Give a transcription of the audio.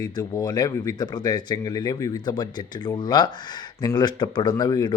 ഇതുപോലെ വിവിധ പ്രദേശങ്ങളിലെ വിവിധ ബഡ്ജറ്റിലുള്ള നിങ്ങൾ ഇഷ്ടപ്പെടുന്ന വീട്.